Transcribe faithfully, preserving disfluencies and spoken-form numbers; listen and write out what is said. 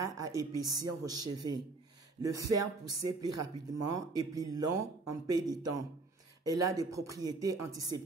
À épaissir vos cheveux, le faire pousser plus rapidement et plus long en peu de temps. Elle a des propriétés antiseptiques.